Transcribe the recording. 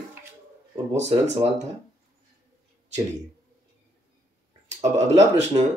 और बहुत सरल सवाल था। चलिए अब अगला प्रश्न।